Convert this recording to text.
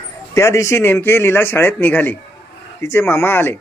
त्या दिवशी नेमकी लीला शाळेत निघाली. तिचे मामा आले.